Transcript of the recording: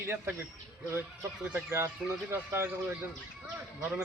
Clear থাকবে, চকচকে থাকবে। আর নদীর রাস্তা যখন একদম গরমে।